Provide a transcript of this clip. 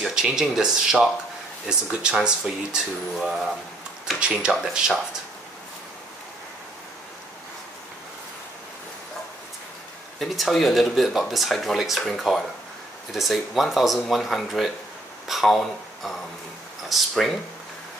You're changing this shock, it's a good chance for you to change out that shaft. Let me tell you a little bit about this hydraulic spring coil. It is a 1,100 pound spring.